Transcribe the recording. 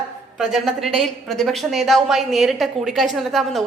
പ്രചരണത്തിനിടയിൽ പ്രതിപക്ഷ നേതാവുമായി നേരിട്ട് കൂടിക്കാഴ്ച നടത്താമെന്ന്.